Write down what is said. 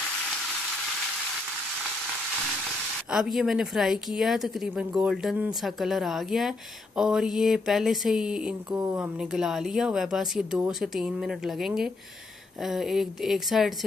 अब ये मैंने फ्राई किया है, तकरीबन गोल्डन सा कलर आ गया है और ये पहले से ही इनको हमने गला लिया हुआ है। बस ये 2 से 3 मिनट लगेंगे एक साइड से।